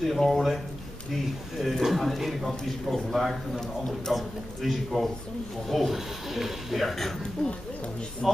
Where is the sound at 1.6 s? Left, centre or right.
Centre.